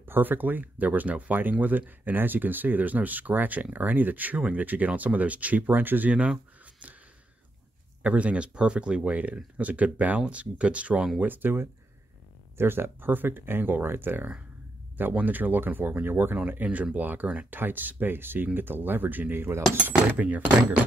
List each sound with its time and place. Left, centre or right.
0.0 s speech: right
6.6 s a sound: right
8.0 s speech: right
11.1 s speech: right
16.3 s speech: right
17.6 s speech: right
20.2 s speech: right